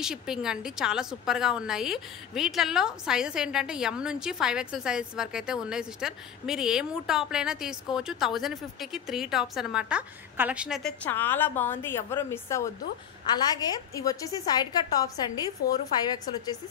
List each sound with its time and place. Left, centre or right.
0.0 s a woman's voice: centre